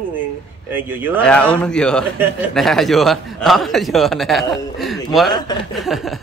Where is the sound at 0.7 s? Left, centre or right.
Centre.